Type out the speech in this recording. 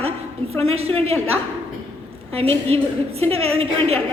ഇൻഫ്ലമേഷന് വേണ്ടിയല്ല, I mean ഈ റിബ്സിൻ്റെ വേദനയ്ക്ക് വേണ്ടിയല്ല.